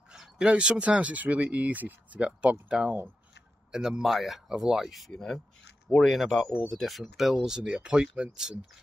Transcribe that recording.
You know, sometimes it's really easy to get bogged down in the mire of life, you know, worrying about all the different bills and the appointments and